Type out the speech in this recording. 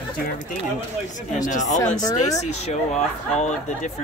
Do everything, and I'll let Stacy show off all of the different.